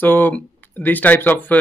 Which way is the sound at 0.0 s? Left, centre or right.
Left.